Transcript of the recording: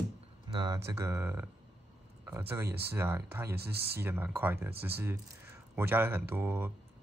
那这个也是啊，它也是吸的蛮快的，只是我加了很多。